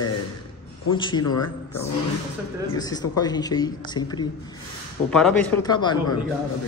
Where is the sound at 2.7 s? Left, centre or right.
Centre.